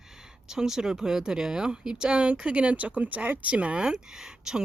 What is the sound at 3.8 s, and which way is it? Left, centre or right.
Speech, centre.